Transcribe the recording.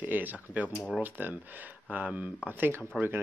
It is, I can build more of them. I think I'm probably going